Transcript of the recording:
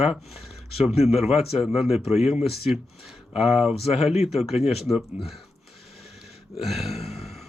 Щоб не нарватися на неприємності. А взагалі-то, звісно,